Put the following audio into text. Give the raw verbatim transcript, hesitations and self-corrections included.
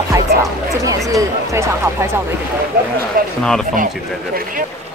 拍照，这边也是非常好拍照的一个地方。很好的风景在这里。